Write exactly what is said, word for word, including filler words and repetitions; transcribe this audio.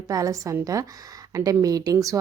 Palace అంట. అంటే meetings.